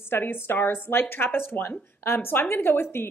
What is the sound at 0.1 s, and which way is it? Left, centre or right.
A woman's voice, left.